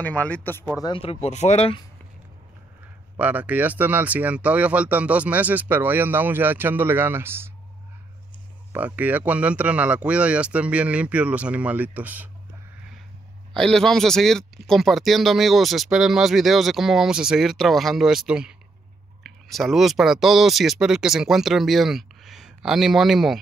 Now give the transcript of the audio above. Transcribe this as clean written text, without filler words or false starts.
Animalitos por dentro y por fuera, para que ya estén al 100. Todavía faltan 2 meses, pero ahí andamos ya echándole ganas, para que ya cuando entren a la cuida ya estén bien limpios los animalitos. Ahí les vamos a seguir compartiendo, amigos. Esperen más videos de cómo vamos a seguir trabajando esto. Saludos para todos y espero que se encuentren bien. Ánimo, ánimo.